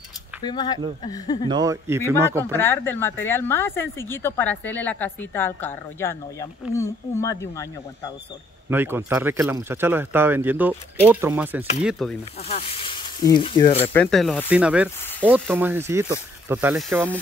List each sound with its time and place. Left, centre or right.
0.4 s a woman's voice: centre
1.5 s speech: centre
2.5 s a woman's voice: centre
8.6 s speech: centre
12.4 s speech: centre
13.9 s speech: centre